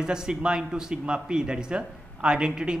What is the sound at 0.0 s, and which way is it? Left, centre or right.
A man's voice, centre.